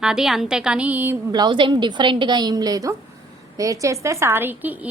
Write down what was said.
అది అంతేకాని బ్లౌజ్ ఏం డిఫరెంట్గా ఏం లేదు. వేర్ చేస్తే శారీకి.